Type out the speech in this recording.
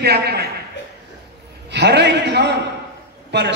आत्माएं। हरहि धान पर।